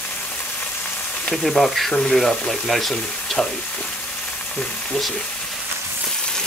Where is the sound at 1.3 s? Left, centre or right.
Centre.